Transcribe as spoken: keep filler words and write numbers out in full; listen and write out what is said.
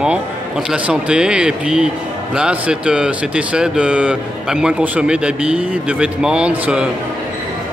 Entre la santé et puis là, cette, cet essai de bah, moins consommer d'habits, de vêtements. De se...